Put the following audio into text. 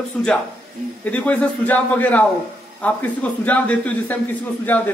सुझाव, यदि कोई ऐसे सुझाव वगैरह हो, आप किसी को सुझाव देते हो, जैसे हम किसी को सुझाव देते।